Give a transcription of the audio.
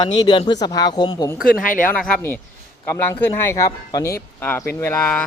อนนี้เดือนพฤษภาคมผมขึ้นให้แล้วนะครับนี่กำลังขึ้นให้ครับ ตอนนี้เป็นเวลา